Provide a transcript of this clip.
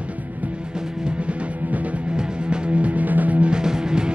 (no speech)